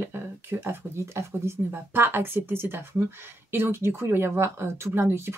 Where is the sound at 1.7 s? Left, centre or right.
Right.